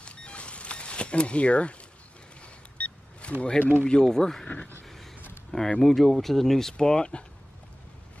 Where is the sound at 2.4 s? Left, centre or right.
Left.